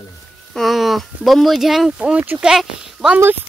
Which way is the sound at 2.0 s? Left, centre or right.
Centre.